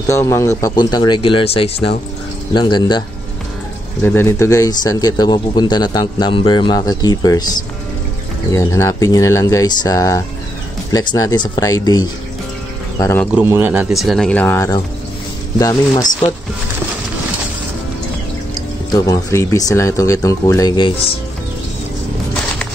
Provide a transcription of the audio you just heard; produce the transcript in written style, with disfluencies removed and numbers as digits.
Ito, mga papuntang regular size now. Walang ganda. Ganda nito guys. Saan kaya ito mapupunta na tank number mga ka-keepers? Ayan, hanapin nyo na lang guys sa flex natin sa Friday. Para mag-groom muna natin sila ng ilang araw. Daming mascot. Ito, mga freebies na lang itong kulay guys.